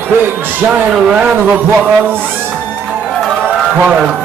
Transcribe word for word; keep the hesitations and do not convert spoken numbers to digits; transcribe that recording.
Big giant round of applause for